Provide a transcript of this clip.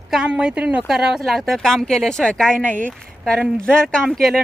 काम मैत्रिणी करावंच लागतं, काम केल्याशिवाय काय नाही. कारण जर काम केलं.